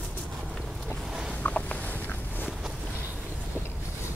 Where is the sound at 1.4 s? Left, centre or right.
Left.